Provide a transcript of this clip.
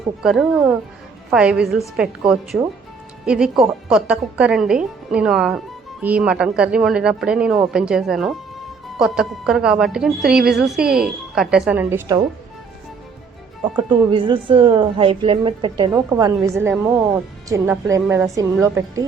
Cooker 5 whistles పెట్టుకోవచ్చు. ఇది కొత్త కుక్కర్ అండి. నేను ఈ మటన్ కర్రీ వండినప్పుడే నేను ఓపెన్ చేశాను. కొత్త కుక్కర్ కాబట్టి నేను 3 విజిల్స్కి కట్టేశానండి స్టవ్. ఒక 2 whistles high flame మీద పెట్టాను. ఒక 1 విజిల్ ఏమో చిన్న ఫ్లేమ్ మీద సిమ్లో పెట్టి.